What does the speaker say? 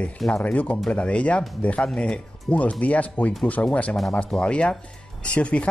La review completa de ella. Dejadme unos días o incluso alguna semana más todavía. Si os fijáis,